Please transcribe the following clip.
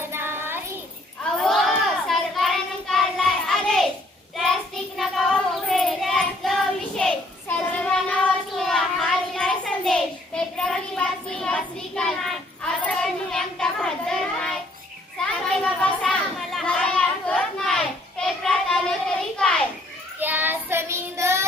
नाही. अहो, सरकारने काढलाय आदेश, प्लास्टिक नका वापरू, त्यातलं विशेष. सर्वांना वाचवा हा दिलाय संदेश. पेपरातली बातमी वाचली का नाही? आता मी अंगठा बहादर नाही. सांग रे बाबा सांग, मला आठवत नाही. पेपरात आले तरी काय? त्या समिंदर.